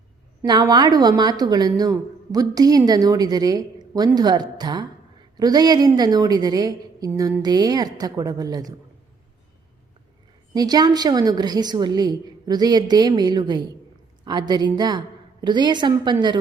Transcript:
ನಾವಾಡುವ ಮಾತುಗಳನ್ನು ಬುದ್ಧಿಯಿಂದ ನೋಡಿದರೆ ಒಂದು ಅರ್ಥ, ಹೃದಯದಿಂದ ನೋಡಿದರೆ ಇನ್ನೊಂದೇ ಅರ್ಥ ಕೊಡಬಲ್ಲದು. ನಿಜಾಂಶವನ್ನು ಗ್ರಹಿಸುವಲ್ಲಿ ಹೃದಯದ್ದೇ ಮೇಲುಗೈ. ಆದ್ದರಿಂದ ಹೃದಯ ಸಂಪನ್ನರು.